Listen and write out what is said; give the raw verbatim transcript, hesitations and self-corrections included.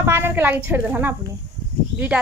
बानर के लागि छोड़ देला ना अपने दुईटा।